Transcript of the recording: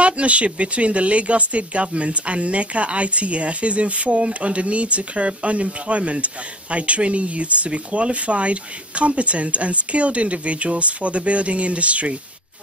Partnership between the Lagos State Government and NECA ITF is informed on the need to curb unemployment by training youths to be qualified, competent and skilled individuals for the building industry.